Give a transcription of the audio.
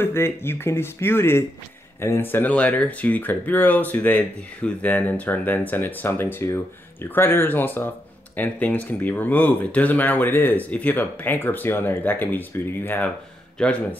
With it, you can dispute it and then send a letter to the credit bureaus, who then in turn then send it something to your creditors and all stuff, and things can be removed. It doesn't matter what it is. If you have a bankruptcy on there, that can be disputed. If you have judgments,